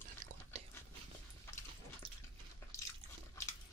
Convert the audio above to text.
나는 것 같아요.